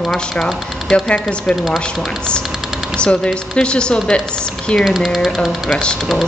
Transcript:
Washed off. The alpaca's been washed once. So there's just little bits here and there of vegetables.